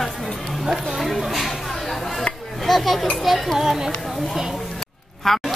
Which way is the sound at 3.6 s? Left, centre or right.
Centre.